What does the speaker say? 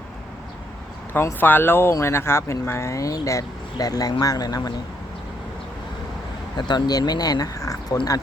ท้องฟ้าโล่งเลยนะครับ เห็นไหมแดดแรงมากเลยนะวันนี้ แต่ตอนเย็นไม่แน่นะฝนอาจ